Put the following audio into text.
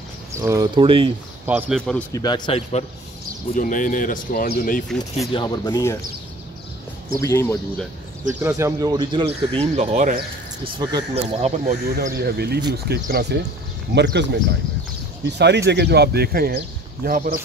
थोड़े ही फासले पर उसकी बैक साइड पर वो जो नए नए रेस्टोरेंट, जो नई फूड स्ट्रीट यहाँ पर बनी है, वो भी यहीं मौजूद है। तो एक तरह से हम जो ओरिजिनल कदीम लाहौर है इस वक्त मैं वहाँ पर मौजूद है और ये हवेली भी उसके एक तरह से मरकज़ में कायम है। ये सारी जगह जो आप देख रहे हैं यहाँ पर अब।